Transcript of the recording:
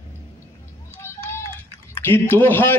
कि तोहर।